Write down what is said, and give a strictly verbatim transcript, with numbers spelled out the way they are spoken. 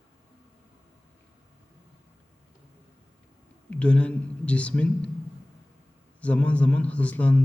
Dönen cismin zaman zaman hızlandığı.